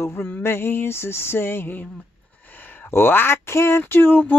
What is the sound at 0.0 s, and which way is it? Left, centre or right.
Speech, left.